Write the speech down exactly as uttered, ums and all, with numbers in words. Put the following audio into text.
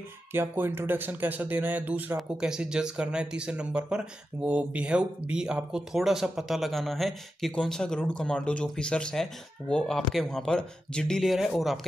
कि आपको इंट्रोडक्शन कैसा देना है, दूसरा आपको कैसे जज करना है, तीसरे नंबर पर वो बिहेव भी आपको थोड़ा सा पता लगाना है कि कौन सा गरुड़ कमांडो जो ऑफिसर्स है वो आपके वहाँ पर जीडी ले रहा है और आपके।